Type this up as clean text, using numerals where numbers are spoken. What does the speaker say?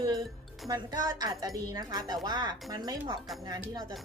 มันก็อาจจะดีนะคะ แต่ว่ามันไม่เหมาะกับงานที่เราจะ